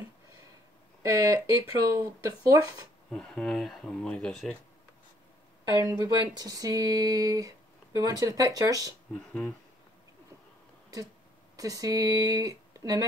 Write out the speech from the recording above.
April the 4th. Oh my gosh, eh? And we went to the pictures. To see the